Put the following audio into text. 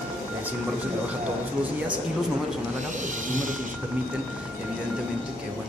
Sin embargo, se trabaja todos los días y los números son halagadores. Los números nos permiten, evidentemente, que bueno,